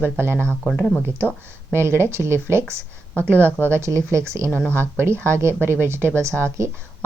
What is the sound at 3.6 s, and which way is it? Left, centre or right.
Speech, right.